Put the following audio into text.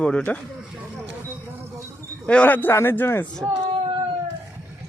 Boat ওটা? এই ওরা ত্রাণের জন্য এসছে।